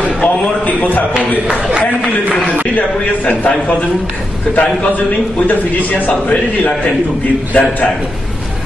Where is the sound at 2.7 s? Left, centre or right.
Left.